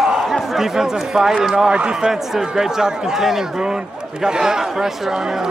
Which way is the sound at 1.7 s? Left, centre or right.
Right.